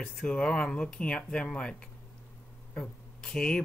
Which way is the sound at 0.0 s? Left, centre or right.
Centre.